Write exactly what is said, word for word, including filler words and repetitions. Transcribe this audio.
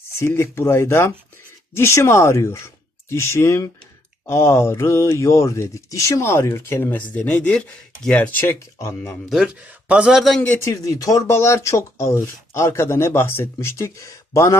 Sildik burayı da. Dişim ağrıyor. Dişim ağrıyor dedik. Dişim ağrıyor kelimesi de nedir? Gerçek anlamdır. Pazardan getirdiği torbalar çok ağır. Arkada ne bahsetmiştik? Bana